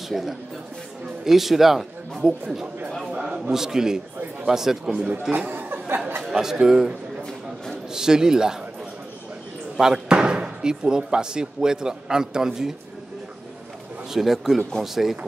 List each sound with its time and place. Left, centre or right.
0.1 s a man's voice: centre
3.2 s a sound: centre
3.5 s a man's voice: centre
5.5 s a sound: right
6.3 s a man's voice: centre
9.8 s speech: centre
14.1 s a man's voice: centre